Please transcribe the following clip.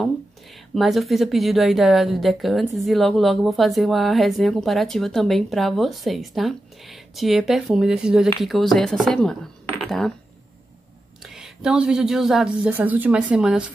Mas eu fiz o pedido aí da Decantes e logo logo eu vou fazer uma resenha comparativa também pra vocês, tá? Thier Perfumes, esses dois aqui que eu usei essa semana, tá? Então, os vídeos de usados dessas últimas semanas.